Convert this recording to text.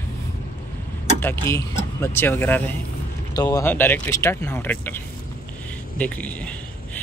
ताकि बच्चे वगैरह रहें तो वह डायरेक्ट स्टार्ट ना हो ट्रैक्टर। देख लीजिए।